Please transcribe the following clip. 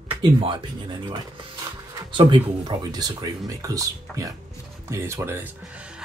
In my opinion, anyway. Some people will probably disagree with me because, you know, it is what it is.